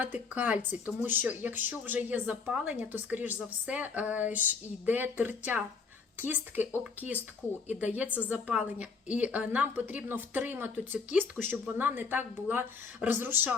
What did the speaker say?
Кальцій, тому що якщо вже є запалення, то, скоріш за все, йде тертя кістки об кістку і дається запалення. І нам потрібно втримати цю кістку, щоб вона не так була розрушала.